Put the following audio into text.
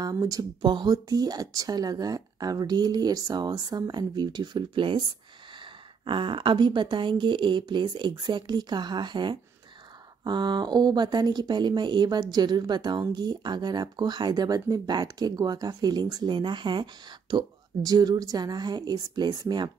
मुझे बहुत ही अच्छा लगा। Really it's awesome and beautiful place. अभी बताएंगे ये प्लेस एग्जैक्टली कहाँ है। वो बताने के पहले मैं ये बात ज़रूर बताऊंगी, अगर आपको हैदराबाद में बैठ के गोवा का फीलिंग्स लेना है तो ज़रूर जाना है इस प्लेस में।